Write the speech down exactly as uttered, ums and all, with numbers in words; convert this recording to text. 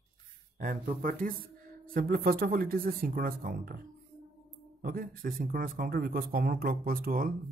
And properties, simple. First of all, it is a synchronous counter. Okay, it's a synchronous counter because common clock pulse to all.